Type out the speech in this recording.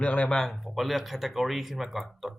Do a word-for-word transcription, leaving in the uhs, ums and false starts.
เลือกอะไรบ้าง ผมก็เลือก category ขึ้นมาก่อนตัว